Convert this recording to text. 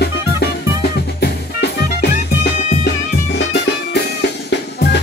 (no speech)